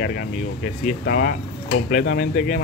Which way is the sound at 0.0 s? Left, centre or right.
Left.